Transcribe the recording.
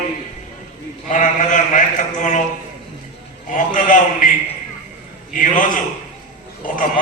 మన అన్నగారి నాయకత్వంలో మొక్కగా ఉండి ఈరోజు ఒక.